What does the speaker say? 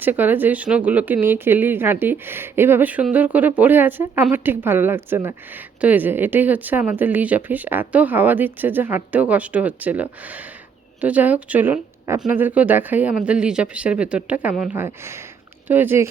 ইচ্ছে করে যে স্নোগুলোকে নিয়ে খেলি, ঘাঁটি, এইভাবে সুন্দর করে পড়ে আছে, আমার ঠিক ভালো লাগছে না। তো এই যে এটাই হচ্ছে আমাদের লিজ অফিস। এত হাওয়া দিচ্ছে যে হাঁটতেও কষ্ট হচ্ছিল। তো যাই হোক, চলুন আপনাদেরকেও দেখাই আমাদের লিজ অফিসের ভেতরটা কেমন হয়। তো এই যে।